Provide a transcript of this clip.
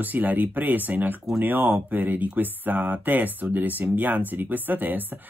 Così la ripresa in alcune opere di questa testa o delle sembianze di questa testa.